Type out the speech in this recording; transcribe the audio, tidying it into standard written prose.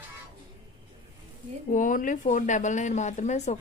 Only 499 మాత్రమే. So.